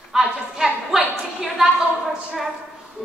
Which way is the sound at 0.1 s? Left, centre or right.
Centre.